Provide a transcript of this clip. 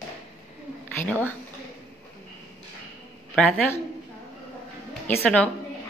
Ai nữa? Brother? Yes or no?